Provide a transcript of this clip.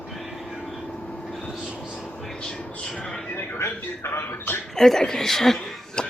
Evet arkadaşlar.